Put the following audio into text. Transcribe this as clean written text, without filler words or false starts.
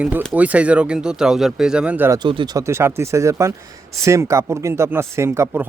কিন্তু ওই সাইজেরও কিন্তু ট্রাউজার পেয়ে যাবেন। যারা 34, 36, 38 সাইজের পান, সেম কাপড় কিন্তু আপনার সেম কাপড়।